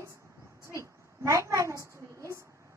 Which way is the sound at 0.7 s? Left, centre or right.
Right.